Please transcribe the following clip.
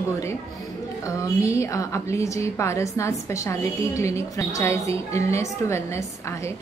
गोरे. मी आपली जी Parasnath speciality clinic franchise illness to wellness आहे.